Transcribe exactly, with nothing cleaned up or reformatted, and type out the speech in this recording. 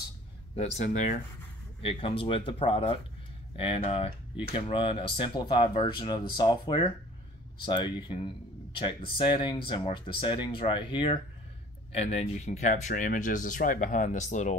That's in there. It comes with the product, and uh, you can run a simplified version of the software. So you can check the settings and work the settings right here, and then you can capture images. It's right behind this little